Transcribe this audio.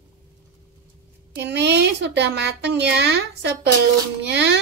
Ini sudah mateng ya. Sebelumnya